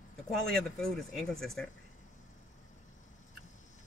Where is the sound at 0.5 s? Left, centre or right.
Centre.